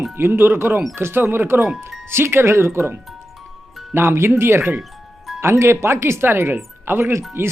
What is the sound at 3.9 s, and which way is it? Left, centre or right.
Speech, right.